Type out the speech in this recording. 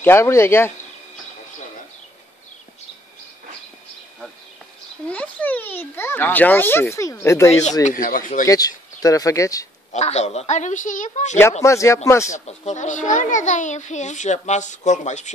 Gel buraya gel. Ne suyuydu? Can suyu. Suyu mu? Dayı suyu. Ya bak şurada. Geç bu tarafa geç. Atla oradan. Arı bir şey yapar mı? Yapmaz, yapmaz. Bir şey yapmaz. Korkma. Şöyleden yapayım. Hiçbir şey yapmaz. Korkma. Hiçbir şey.